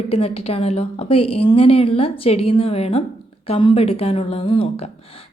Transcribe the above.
വെട്ടി നട്ടിട്ടാണല്ലോ. അപ്പോൾ എങ്ങനെയുള്ള ചെടിയിൽ നിന്ന് വേണം കമ്പെടുക്കാനുള്ളതെന്ന് നോക്കാം.